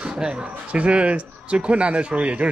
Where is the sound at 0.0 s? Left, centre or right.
Right.